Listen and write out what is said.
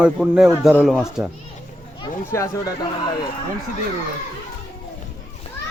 নৈপুণ্যে উদ্ধার হলো মাছটা। বংশী আছে, ওটা আমার লাগে বংশী দিয়ে দেবো।